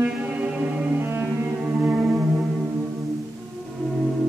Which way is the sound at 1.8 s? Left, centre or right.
Right.